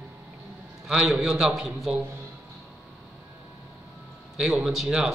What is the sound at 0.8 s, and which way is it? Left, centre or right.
A man's voice, centre.